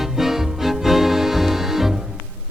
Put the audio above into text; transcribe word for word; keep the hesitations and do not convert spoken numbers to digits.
(no speech)